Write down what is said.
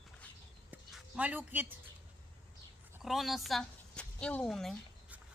Малюк від Кроноса і Луни.